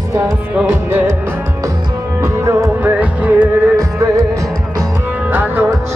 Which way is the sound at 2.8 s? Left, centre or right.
Right.